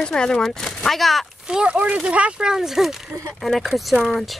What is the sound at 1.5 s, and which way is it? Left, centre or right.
Speech, centre.